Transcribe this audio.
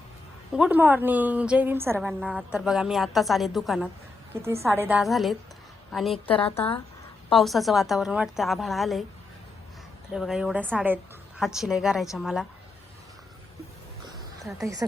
Good morning, जय भीम सर्वांना. तर बघा, मी आत्ताच आले दुकानात. किती 10:30 झालेत आणि एकतर आता पावसाचं वातावरण वाटतं, आभाळ आले. तर बघा, एवढ्या साड्या आहेत हात शिलाई करायच्या मला. तर आता हे.